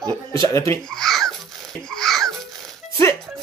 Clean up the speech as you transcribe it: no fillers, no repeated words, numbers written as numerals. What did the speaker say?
よっしゃ、やってみ。す。